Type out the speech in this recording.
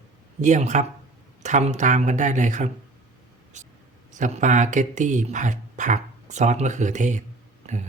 เยี่ยมครับทำตามกันได้เลยครับ สปาเกตตี้ผัดผักซอสมะเขือเทศ